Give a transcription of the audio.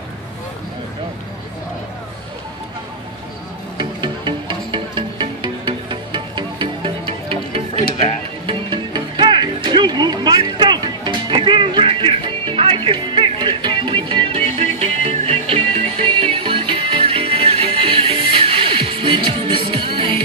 I was afraid of that. Hey, you moved my stump! I'm gonna wreck it! I can fix it!